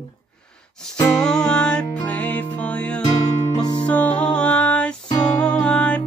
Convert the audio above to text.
So I pray for you, oh, so I.